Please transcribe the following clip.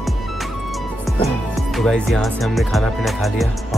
तो गाइज़ यहाँ से हमने खाना पीना खा लिया।